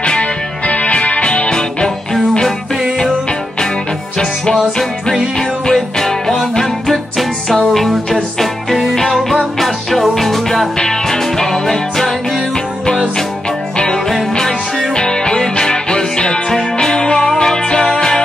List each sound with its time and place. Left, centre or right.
0.0 s music: left
5.7 s music: centre
13.7 s music: centre